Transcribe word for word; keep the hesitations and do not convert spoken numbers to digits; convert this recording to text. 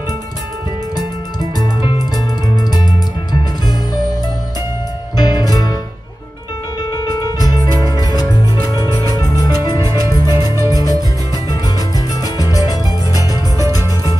(no speech)